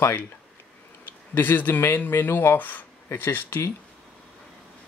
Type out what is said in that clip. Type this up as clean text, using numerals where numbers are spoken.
File. This is the main menu of HHT.